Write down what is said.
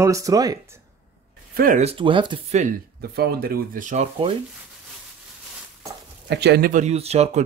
Now let's try it. First, we have to fill the foundry with the charcoal. Actually, I never used charcoal